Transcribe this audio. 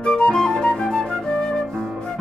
(no speech)